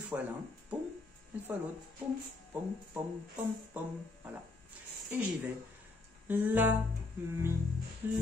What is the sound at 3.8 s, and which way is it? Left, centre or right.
Music, centre.